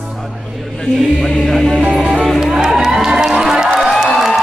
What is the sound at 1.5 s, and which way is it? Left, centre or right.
Music, centre.